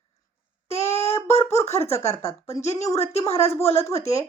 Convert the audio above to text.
ते भरपूर खर्च करतात. पण जे निवृत्ती महाराज बोलत होते.